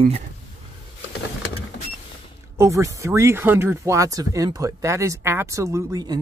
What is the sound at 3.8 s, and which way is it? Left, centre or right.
Speech, right.